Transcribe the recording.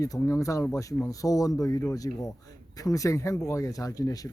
이 동영상을 보시면 소원도 이루어지고 평생 행복하게 잘 지내실.